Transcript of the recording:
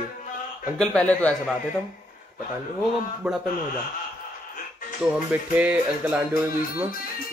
Uncle पहले तो ऐसा बात है तुम पता नहीं वो बुढ़ापे में हो जा। तो हम बैठे अंकल आंटियों के बीच में।